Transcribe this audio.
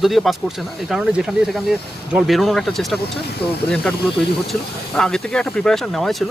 দিয়ে পাস করছে না, এই কারণে যেখান দিয়ে সেখান দিয়ে জল বেরোনোর একটা চেষ্টা করছে। তো রেনকাটগুলো তৈরি হচ্ছিল, আগে থেকে একটা প্রিপারেশন নেওয়াই ছিল।